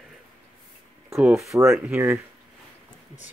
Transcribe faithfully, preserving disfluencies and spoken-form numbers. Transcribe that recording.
Cool front here.